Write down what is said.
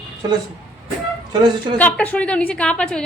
চলে এসো, চলে এসো, চলে এসো। কাপটা সরিয়ে দাও, নিচে কাপ আছে।